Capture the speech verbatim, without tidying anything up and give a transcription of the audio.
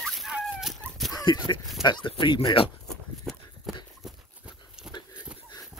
That's the female.